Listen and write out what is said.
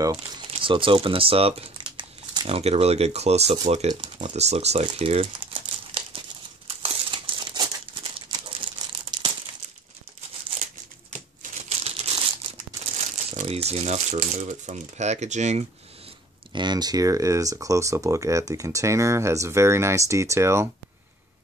So let's open this up and we'll get a really good close-up look at what this looks like here. So easy enough to remove it from the packaging. And here is a close-up look at the container. It has very nice detail.